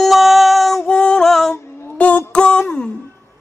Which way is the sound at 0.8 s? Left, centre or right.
Centre.